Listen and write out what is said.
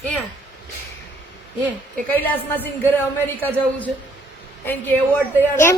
હે હે કે કૈલાસ માસી ઘરે અમેરિકા જવું છે, એમ કે એવોર્ડ તૈયાર.